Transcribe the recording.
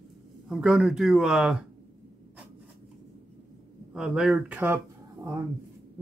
I'm going to do a layered cup on